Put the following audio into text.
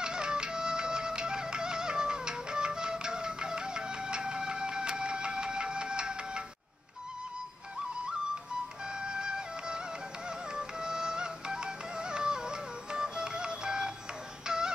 (no speech)